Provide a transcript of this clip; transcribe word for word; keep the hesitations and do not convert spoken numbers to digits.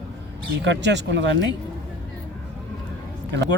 ఈ కట్ చేసుకున్న దాన్ని ఇలా.